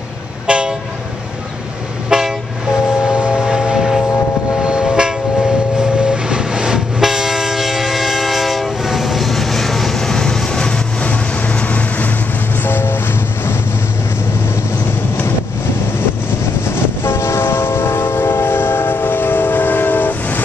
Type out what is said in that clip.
(no speech)